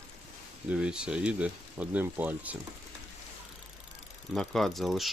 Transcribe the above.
Дивіться, їде одним пальцем. Накат залишається.